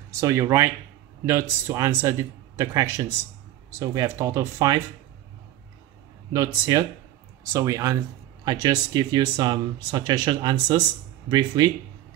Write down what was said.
So you write notes to answer the questions. So we have total 5 notes here. So I just give you some suggested answers briefly.